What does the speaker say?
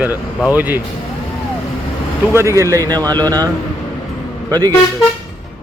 भाऊजी, तू कधी गेले इने मालवणा? कधी गेले?